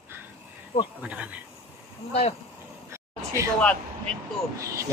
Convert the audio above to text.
Oh, Ano tayo? Shiba 1 and 2.